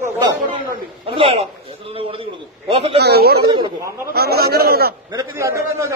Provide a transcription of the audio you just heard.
മനസ്സിലായോ? കോടതി കൊടുക്കും. അങ്ങനെ നോക്കാം. നിനക്ക്.